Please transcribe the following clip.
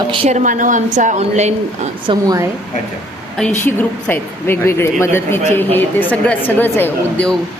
अक्षर मानव आमचा ऑनलाईन समूह आहे. 80 ग्रुप्स आहेत वेगवेगळे, मदतीचे, हे ते सगळं सगळंच आहे, उद्योग.